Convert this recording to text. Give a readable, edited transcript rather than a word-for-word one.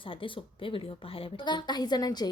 साधे सोपे व्हिडिओ पाहायला भेटतील. बघा, काही जणांचे.